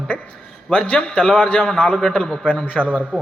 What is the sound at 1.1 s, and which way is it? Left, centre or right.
A man's voice, centre.